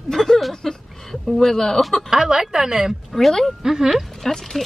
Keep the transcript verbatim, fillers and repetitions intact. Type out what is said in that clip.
Willow. I like that name. Really? Mm-hmm. That's a cute.